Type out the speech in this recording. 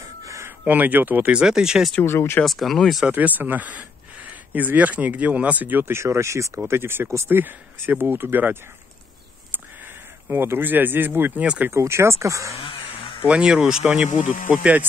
Он идет вот из этой части уже участка, ну и, соответственно, из верхней, где у нас идет еще расчистка. Вот эти все кусты все будут убирать. Вот, друзья, здесь будет несколько участков. Планирую, что они будут по 5